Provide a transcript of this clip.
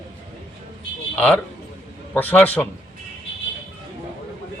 আর প্রশাসন।